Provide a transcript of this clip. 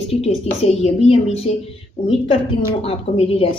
Tasty tasty से, yummy yummy से। उम्मीद करती हूँ आपको मेरी रेसिपी।